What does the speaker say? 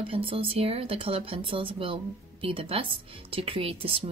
Pencils here, the color pencils will be the best to create the smooth.